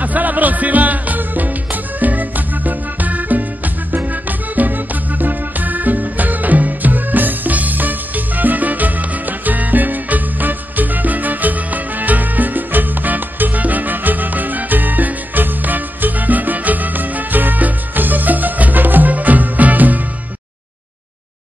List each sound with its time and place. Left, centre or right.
0.0 s music: right
4.6 s music: right